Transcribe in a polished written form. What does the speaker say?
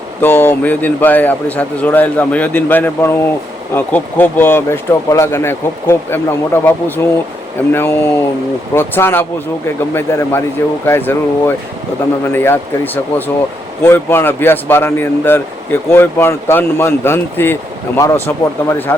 તો મયુદ્દીનભાઈ આપણી સાથે જોડાયેલા હતા. મયુદ્દીનભાઈને પણ હું ખૂબ ખૂબ best of luck અને ખૂબ ખૂબ એમના મોટા બાપુ છું. એમને હું પ્રોત્સાહન આપું છું કે ગમે ત્યારે મારી જેવું કાંઈ જરૂર હોય તો તમે મને યાદ કરી શકો છો. કોઈ પણ અભ્યાસ બારાની અંદર કે કોઈ પણ તન મન ધનથી મારો સપોર્ટ તમારી સાથે.